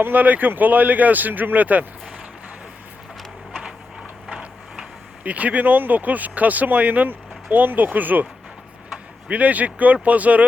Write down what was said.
Selamünaleyküm, kolaylı gelsin cümleten. 2019 Kasım ayının 19'u. Bilecik Gölpazarı.